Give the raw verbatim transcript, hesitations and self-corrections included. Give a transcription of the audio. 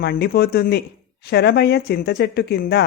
మండిపోతుంది. శరభయ్య చింత చెట్టు కింద.